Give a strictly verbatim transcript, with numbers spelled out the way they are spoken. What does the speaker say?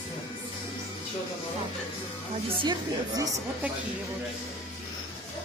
А десерты вот здесь вот такие вот.